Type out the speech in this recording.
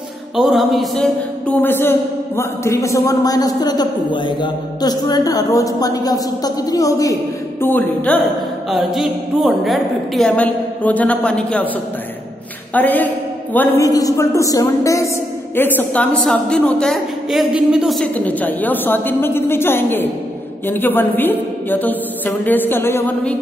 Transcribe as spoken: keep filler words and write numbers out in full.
और हम इसे टू में से थ्री में से वन माइनस करें तो टू आएगा। तो स्टूडेंट हर रोज पानी की आवश्यकता कितनी होगी? टू लीटर और जी two hundred fifty M L रोजाना पानी की आवश्यकता है। अरे one week is equal to seven days, एक सप्ताह में सात दिन होता है, एक दिन में तो उसे इतने चाहिए और सात दिन में कितने चाहेंगे, यानी कि वन वीक या तो सेवन डेज कह लो या वन वीक।